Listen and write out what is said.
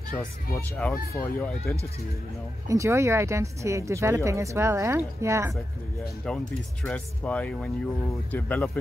Just watch out for your identity, you know. Enjoy your identity, developing as well, eh? Yeah, exactly. Yeah, and don't be stressed by when you developing.